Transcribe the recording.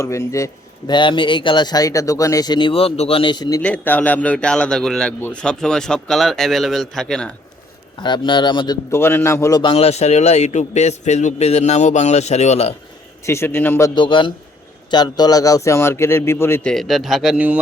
করবেন যে ভাই আমি এই কালার শাড়িটা দোকানে এসে নিব, দোকানে এসে নিলে তাহলে আমরা ওইটা আলাদা করে রাখবো। সব সময় সব কালার অ্যাভেলেবেল থাকে না। আর আপনার আমাদের দোকানের নাম হলো বাংলার শাড়িওয়ালা, ইউটিউব পেজ ফেসবুক পেজের নামও বাংলার শাড়িওয়ালা। 66 নম্বর দোকান, চারতলা গাউসিয়া মার্কেটের বিপরীতে, এটা ঢাকা নিউ।